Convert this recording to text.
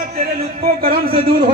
तेरे लुत्फो करम से दूर हो।